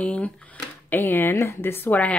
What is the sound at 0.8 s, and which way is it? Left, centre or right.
Speech, left.